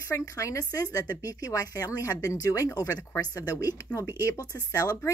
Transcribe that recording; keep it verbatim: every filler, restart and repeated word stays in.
Different kindnesses that the B P Y family have been doing over the course of the week, and we'll be able to celebrate.